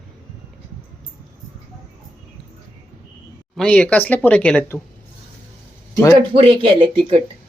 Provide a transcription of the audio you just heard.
मग हे कसले पुरे केले तू? तिखट पुरे केले, तिखट.